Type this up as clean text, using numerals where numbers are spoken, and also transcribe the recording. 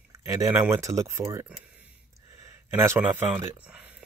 And then I went to look for it. And that's when I found it.